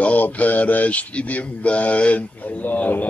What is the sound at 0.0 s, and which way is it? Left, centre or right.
Mantra, left.